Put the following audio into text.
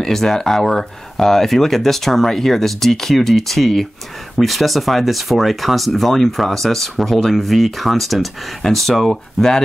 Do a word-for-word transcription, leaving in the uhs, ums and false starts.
Is that our, uh, if you look at this term right here, this d Q d T, we've specified this for a constant volume process. We're holding V constant, and so that